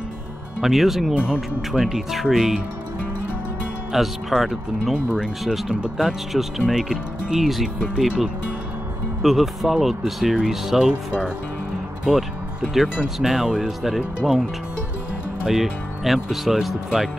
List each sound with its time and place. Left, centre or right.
0.6 s speech: centre
1.1 s speech: centre
1.7 s speech: centre
3.9 s speech: centre
4.9 s speech: centre
5.4 s speech: centre
7.4 s speech: centre
9.2 s speech: centre
12.1 s speech: centre
15.4 s speech: centre